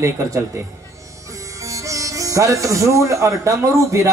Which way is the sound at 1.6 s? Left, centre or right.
Right.